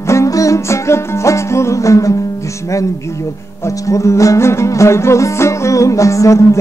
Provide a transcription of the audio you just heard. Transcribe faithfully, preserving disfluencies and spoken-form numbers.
Dindan chiqib qochqunlarning, dushmanga yo'l ochqunlarning, boy bo'lsa u maqsad.